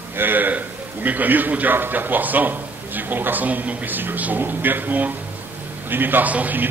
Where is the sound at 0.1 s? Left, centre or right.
Right.